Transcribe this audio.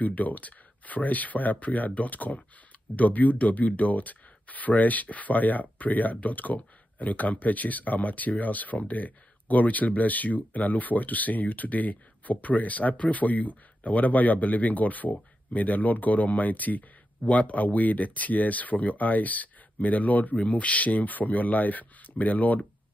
www.freshfireprayer.com, www.freshfireprayer.com, and you can purchase our materials from there. God richly bless you, and I look forward to seeing you today for prayers. I pray for you that whatever you are believing God for, may the Lord God Almighty wipe away the tears from your eyes. May the Lord remove shame from your life. May the Lord